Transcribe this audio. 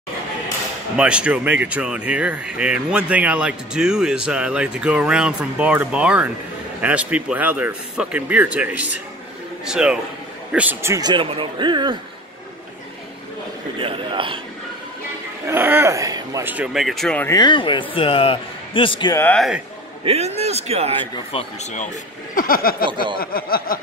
Maestro Megatron here, and one thing I like to do is I like to go around from bar to bar and ask people how their fucking beer tastes. So, here's some two gentlemen over here. We got, all right, Maestro Megatron here with this guy and this guy. You go fuck yourself. Fuck off.